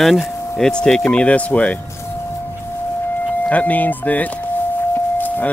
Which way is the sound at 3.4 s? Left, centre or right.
Centre.